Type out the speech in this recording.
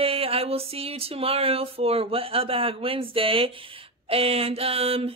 I will see you tomorrow for What a Bag Wednesday. And